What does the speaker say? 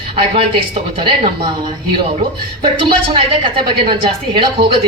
Advantage ತಗೋತಾರೆ ನಮ್ಮ hero ಅವರು. ಬಟ್ ತುಂಬಾ ಚೆನ್ನಾಗಿದೆ. ಕತೆ ಬಗ್ಗೆ ನಾನು ಜಾಸ್ತಿ ಹೇಳಕ್ ಹೋಗೋದಿಲ್ಲ.